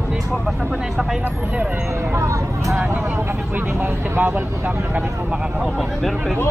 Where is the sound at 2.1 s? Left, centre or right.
Right.